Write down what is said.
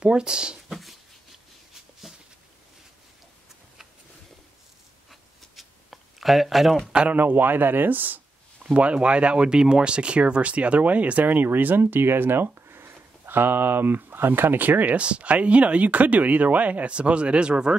Sports. I don't know why that is. Why that would be more secure versus the other way. Is there any reason? Do you guys know? I'm kind of curious. You could do it either way. I suppose it is reverse.